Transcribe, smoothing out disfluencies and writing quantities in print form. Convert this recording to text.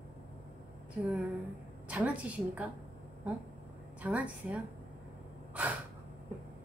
지금 장난치십니까? 어? 장난치세요?